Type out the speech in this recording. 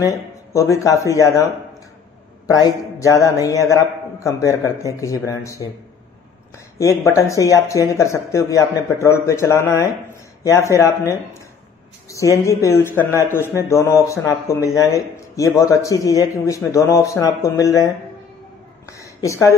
वो भी काफ़ी ज़्यादा प्राइस ज़्यादा नहीं है अगर आप कंपेयर करते हैं किसी ब्रांड से। एक बटन से ही आप चेंज कर सकते हो कि आपने पेट्रोल पे चलाना है या फिर आपने सीएनजी पे यूज करना है, तो इसमें दोनों ऑप्शन आपको मिल जाएंगे। ये बहुत अच्छी चीज़ है क्योंकि इसमें दोनों ऑप्शन आपको मिल रहे हैं। इसका जो